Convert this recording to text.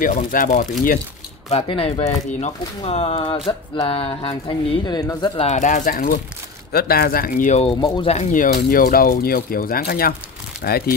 Liệu bằng da bò tự nhiên. Và cái này về thì nó cũng rất là hàng thanh lý cho nên nó rất là đa dạng luôn. Rất đa dạng, nhiều mẫu dáng, nhiều đầu, nhiều kiểu dáng khác nhau. Đấy thì.